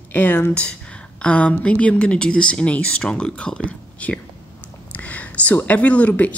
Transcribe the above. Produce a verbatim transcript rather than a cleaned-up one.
And um, maybe I'm gonna do this in a stronger color here. So every little bit.